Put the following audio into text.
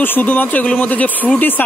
শুধুমাত্র এগুলোর মধ্যে যে ফ্রুটি।